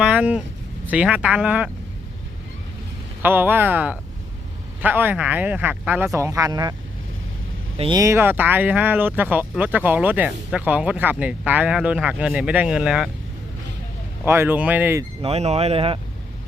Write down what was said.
มาณ4-5 ตันแล้วฮะ เขาบอกว่า ถ้าอ้อยหายหักตันละ2,000ฮะ อย่างนี้ก็ตายฮะรถเจ้าของรถเนี่ยเจ้าของคนขับนี่ตายนะฮะโดนหักเงินเนี่ยไม่ได้เงินเลยฮะ อ้อยลงไม่ได้น้อยๆเลยฮะ